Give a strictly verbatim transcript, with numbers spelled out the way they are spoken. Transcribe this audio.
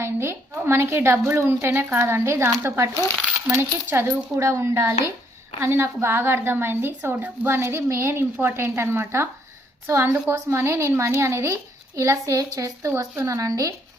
అయింది. మనకి డబ్బులు ఉంటేనే కాదండి, దాంతోపాటు మనకి చదువు కూడా ఉండాలి అని నాకు బాగా అర్థమైంది. సో డబ్బు అనేది మెయిన్ ఇంపార్టెంట్ అనమాట. సో అందుకోసమనే నేను మనీ అనేది ఇలా సేవ్ చేస్తూ వస్తున్నానండి.